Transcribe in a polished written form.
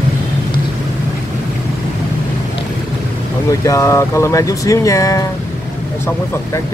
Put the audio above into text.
Mọi người chờ Colorman chút xíu nha. Xong cái phần trang trí.